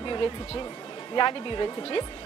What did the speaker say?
Bir üretici, yerli bir üreticiyiz.